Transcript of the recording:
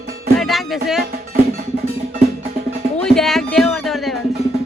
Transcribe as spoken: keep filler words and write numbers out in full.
ওই ডাক দেছে, ওই দেখ দেওয়ার দেওয়ার দেওয়ার।